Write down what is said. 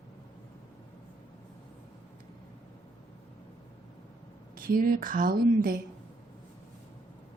길 가운데.